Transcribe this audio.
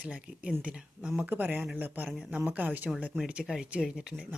മനസ്സിലാക്കി എന്തിനാ നമുക്ക് പറയാനുള്ളത് പറഞ്ഞ് നമുക്ക് ആവശ്യമുള്ളത് മേടിച്ച് കഴിച്ചു കഴിഞ്ഞിട്ടുണ്ടെങ്കിൽ.